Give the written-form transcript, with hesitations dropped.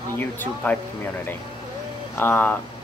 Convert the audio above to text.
The YouTube pipe community.